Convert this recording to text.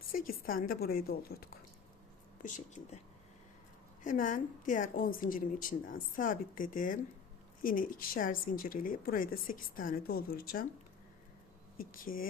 8 tane de burayı doldurduk. Bu şekilde. Hemen diğer 10 zincirimin içinden sabitledim. Yine ikişer zincir ile burayı da 8 tane dolduracağım. 2.